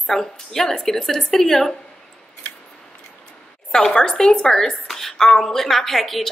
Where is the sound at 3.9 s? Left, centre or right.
Left; by 6.2 s centre.